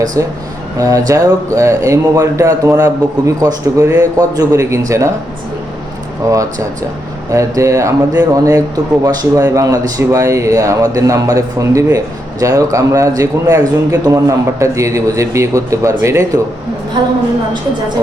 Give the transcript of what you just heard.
আছে। যাই হোক, এই মোবাইলটা তোমার আব্বু খুবই কষ্ট করে কর্জ করে কিনছে না? ও আচ্ছা আচ্ছা। তে আমাদের অনেক তো প্রবাসী ভাই, বাংলাদেশি ভাই আমাদের নাম্বারে ফোন দিবে। যাই হোক, আমরা যে কোনো একজনকে তোমার নাম্বারটা দিয়ে দিব যে বিয়ে করতে পারবে, এটাই তো? ভালো মনের মানুষকে যাচাই।